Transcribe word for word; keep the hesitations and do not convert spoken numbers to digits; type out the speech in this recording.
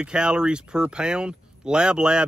Calories per pound. Lab Lab.